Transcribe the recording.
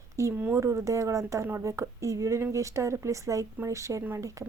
ಈ ಮೂರು ಹೃದಯಗಳಂತ ನೋಡಬೇಕು. ಈ ವಿಡಿಯೋ ನಿಮಗೆ ಇಷ್ಟ ಆದರೆ ಪ್ಲೀಸ್ ಲೈಕ್ ಮಾಡಿ, ಶೇರ್ ಮಾಡಿ.